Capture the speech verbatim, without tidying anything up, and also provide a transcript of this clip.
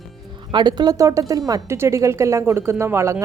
അടുക്കളത്തോട്ടത്തിൽ മറ്റു ചെടികൾക്കെല്ലാം കൊടുക്കുന്ന വളങ്ങൾ.